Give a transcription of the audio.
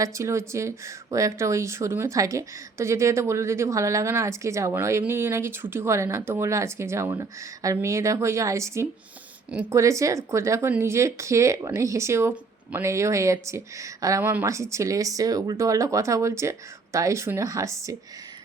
যাচ্ছিলো হচ্ছে ও একটা ওই শোরুমে থাকে, তো যেতে যেতে বললো দিদি ভালো লাগে না আজকে যাবো না, এমনি নাকি ছুটি করে না, তো বললো আজকে যাবো না। আর মেয়ে দেখো এই যে আইসক্রিম করেছে, করে দেখো নিজে খেয়ে মানে হেসে ও মানে ইয়ে হয়ে যাচ্ছে। আর আমার মাসির ছেলে এসছে, উল্টো পাল্টা কথা বলছে, তাই শুনে হাসছে।